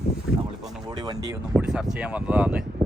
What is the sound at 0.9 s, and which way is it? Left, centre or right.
Speech, centre.